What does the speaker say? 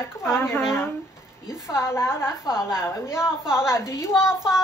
Come on here now. You fall out, I fall out. And we all fall out. Do you all fall